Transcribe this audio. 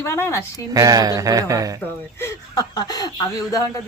বানায় না, সিন্নির মতন করে মাখতে হবে। আমি উদাহরণটা।